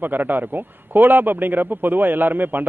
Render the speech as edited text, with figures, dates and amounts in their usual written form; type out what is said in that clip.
கரெக்டாக இருக்கும். கோலாப் அப்படிங்கிறப்ப பொதுவாக எல்லாருமே பண்ணுற